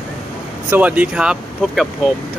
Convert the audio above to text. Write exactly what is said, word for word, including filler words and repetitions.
สวัสดีครับ พบกับผม